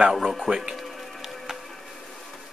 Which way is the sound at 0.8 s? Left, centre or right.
Centre.